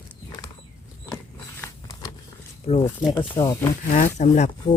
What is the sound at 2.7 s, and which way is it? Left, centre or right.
Speech, left.